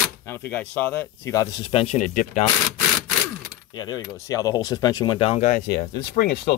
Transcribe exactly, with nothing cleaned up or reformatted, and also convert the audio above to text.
I don't know if you guys saw that. See how the suspension, it dipped down. Yeah, there you go. See how the whole suspension went down, guys? Yeah, the spring is still